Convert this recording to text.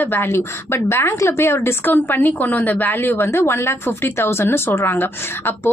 Value. But பேங்க்ல போய் அவர் discount பண்ணி கொண்டு வந்த வேல்யூ வந்து 1,50,000 சொல்றாங்க. அப்போ.